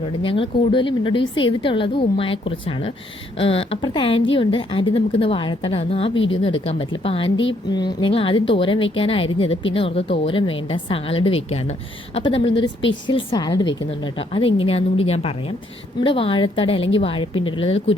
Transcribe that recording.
ഞങ്ങൾ കൂടുതലും ഇൻട്രൊഡ്യൂസ് ചെയ്തിട്ടുള്ളത് ഉമ്മായെക്കുറിച്ചാണ്. അപ്പുറത്തെ ആൻറ്റി ഉണ്ട്. ആൻറ്റി നമുക്കിന്ന് വാഴത്തട വന്നു. ആ വീഡിയോ ഒന്നും എടുക്കാൻ പറ്റില്ല. അപ്പോൾ ആൻറ്റി ഞങ്ങൾ ആദ്യം തോരൻ വെക്കാനാണ് അരിഞ്ഞത്. പിന്നെ ഓർത്ത് തോരൻ വേണ്ട, സാലഡ് വെക്കാമെന്ന്. അപ്പോൾ നമ്മളിന്നൊരു സ്പെഷ്യൽ സാലഡ് വെക്കുന്നുണ്ട് കേട്ടോ. അതെങ്ങനെയാണെന്ന് കൂടി ഞാൻ പറയാം. നമ്മുടെ വാഴത്തട അല്ലെങ്കിൽ വാഴപ്പിന്റെ അതായത്.